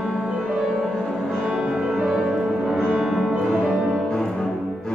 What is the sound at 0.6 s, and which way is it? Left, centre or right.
Music, centre.